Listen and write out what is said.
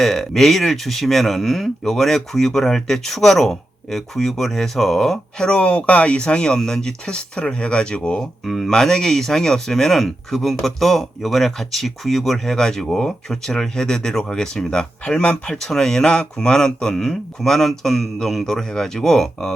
메일을 주시면은 요번에 구입을 할 때 추가로 구입을 해서 회로가 이상이 없는지 테스트를 해가지고 만약에 이상이 없으면은 그분 것도 요번에 같이 구입을 해가지고 교체를 해드리도록 하겠습니다. 88,000원이나 9만원 돈, 9만원 돈 정도로 해가지고.